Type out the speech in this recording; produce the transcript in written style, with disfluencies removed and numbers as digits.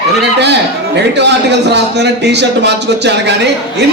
ఎందుకంటే negative articles రాస్తున్నాను, T shirt మార్చుకొచ్చాను కానీ.